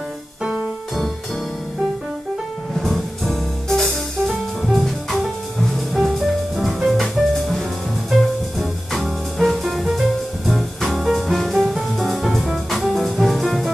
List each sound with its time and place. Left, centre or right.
0.4 s music: centre
2.7 s music: centre